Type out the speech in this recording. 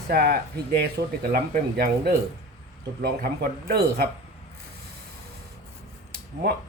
ซาพริกแดงสดนี่ก็ลำไปหมดอย่างเด้อ ทดลองทำผ่อเด้อครับ เหมาะ